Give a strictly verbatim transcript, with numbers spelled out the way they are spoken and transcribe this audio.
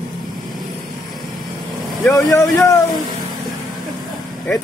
Yo, yo, yo! Ito.